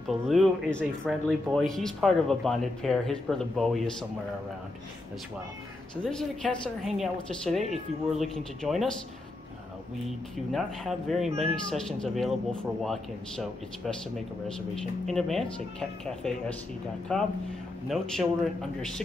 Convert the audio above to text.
Baloo is a friendly boy. He's part of a bonded pair. His brother Bowie is somewhere around as well. So those are the cats that are hanging out with us today. If you were looking to join us, we do not have very many sessions available for walk-ins, so it's best to make a reservation in advance at catcafesc.com. No children under 6